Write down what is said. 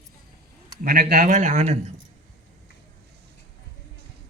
మనకు కావాలి ఆనందం.